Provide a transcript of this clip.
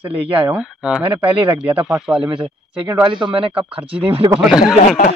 से लेके आया हूँ। हाँ। मैंने पहले ही रख दिया था फर्स्ट वाले में से, सेकंड वाली तो मैंने कब खर्ची दी मेरे को पता नहीं चला।